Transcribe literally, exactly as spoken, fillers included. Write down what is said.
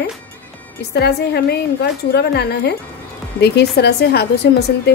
इस तरह से हमें इनका चूरा बनाना है। देखिए इस तरह से हाथों से मसलते।